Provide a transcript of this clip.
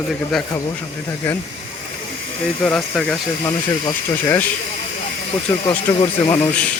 আপনাদেরকে দেখাবো, সাথে থাকেন। এই তো রাস্তার কাছে মানুষের কষ্ট শেষ, প্রচুর কষ্ট করছে মানুষ।